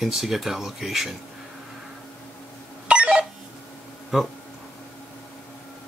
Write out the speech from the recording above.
To get that location. Oh.